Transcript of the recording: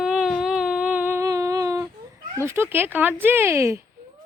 দুষ্টু, কে কাঁদছে?